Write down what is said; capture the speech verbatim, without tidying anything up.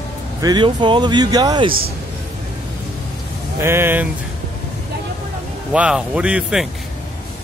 Video for all of you guys. And wow, what do you think?